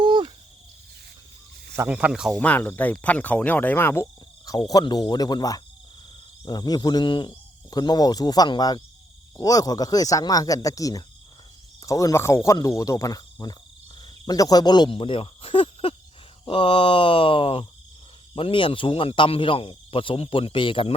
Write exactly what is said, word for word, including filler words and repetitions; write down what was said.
สั่งพันเขามาหลดได้พันเขาแนวใดมาบุเขาคอนโดเด้เพิ่นว่า เออมีผู้หนึงเพิ่นมาเว้าสู่ฟังว่า โอ้ยข่อยก็เคยสั่งมาคือกันตะกี้น่ะ เขาเอิ้นว่าเขาคอนโดตัวพะนะมันน่ะ มันจะค่อยบ่ล่มบ่เดียว เออ มันมีอันสูงอันต่ำพี่น้องผสมปนเปกัน